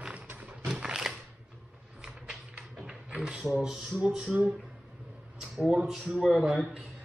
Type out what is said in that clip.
Det er så 27. 28 er der ikke.